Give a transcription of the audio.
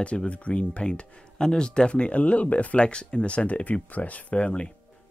With green paint, and there's definitely a little bit of flex in the center if you press firmly.